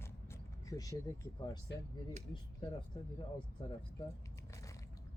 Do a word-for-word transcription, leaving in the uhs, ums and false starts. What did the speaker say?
Köşedeki parsel, biri üst tarafta, biri alt tarafta.